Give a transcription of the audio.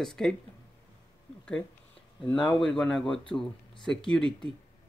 Escape. Okay, and now we're gonna go to security.